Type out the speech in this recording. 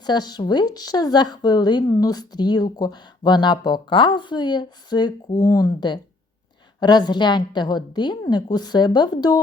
Швидше за хвилинну стрілку, вона показує секунди. Розгляньте годинник у себе вдома.